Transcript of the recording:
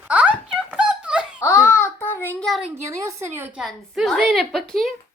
Aa, çok tatlı. Aa, hatta rengarenk yanıyor sönüyor kendisi. Dur Zeynep, bakayım.